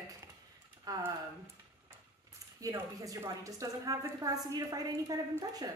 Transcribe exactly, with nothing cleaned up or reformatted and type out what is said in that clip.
Um, you know, because your body just doesn't have the capacity to fight any kind of infection.